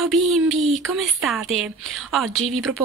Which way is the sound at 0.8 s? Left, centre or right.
Centre.